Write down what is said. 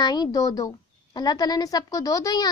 दो दो। अल्लाह ताला ने सबको दो दो ही।